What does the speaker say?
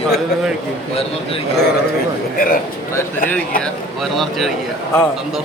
കഴിക്കുക, വയറ് നിറച്ച് കഴിക്കുക, വയറ് നിറച്ച് കഴിക്കുക, സന്തോഷം.